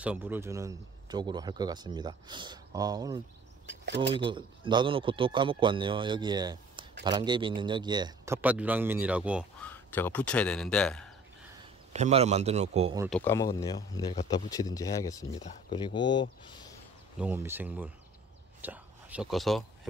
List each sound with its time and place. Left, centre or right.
0.0 s speech: centre
3.6 s speech: right
4.1 s speech: centre
11.9 s a man's voice: right
13.2 s speech: centre
17.2 s speech: centre
18.6 s whispering: centre